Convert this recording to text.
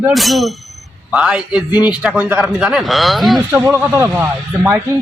150। ভাই, এই জিনিসটা কোন জায়গার আপনি জানেন? জিনিসটা বড় কথা না ভাই, যে মাইকিং।